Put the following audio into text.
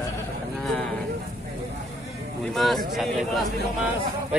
Setengah untuk satu ekor.